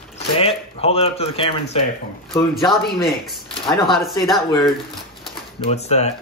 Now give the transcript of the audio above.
Say it. Hold it up to the camera and say it for me. Punjabi mix. I know how to say that word. What's that?